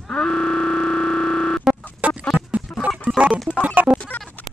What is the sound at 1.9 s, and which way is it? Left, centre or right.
Music, right.